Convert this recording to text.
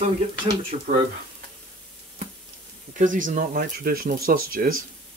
Time to get the temperature probe. Because these are not like traditional sausages,